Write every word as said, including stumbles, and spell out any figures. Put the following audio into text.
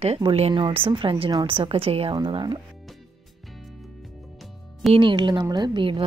Bullion നോട്ട്സും French നോട്ട്സും ഒക്കെ ചെയ്യാവുന്നതാണ്. ഈ നീഡിൽ നമ്മൾ ബീഡ്.